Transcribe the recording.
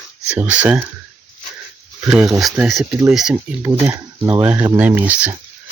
Це все приростеться під листям і буде нове грибне місце.